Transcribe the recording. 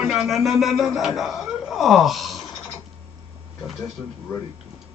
No, no, no, no, no, no, no. Oh. Contestant ready.